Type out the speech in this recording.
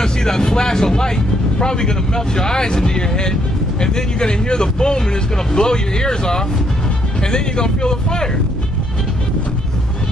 See that flash of light, probably gonna melt your eyes into your head, and then you're gonna hear the boom and it's gonna blow your ears off, and then you're gonna feel the fire.